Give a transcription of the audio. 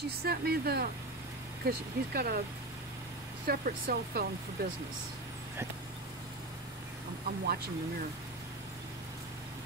She sent me the, because he's got a separate cell phone for business. I'm watching the mirror.